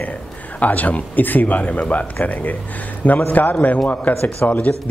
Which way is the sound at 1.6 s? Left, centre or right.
Centre.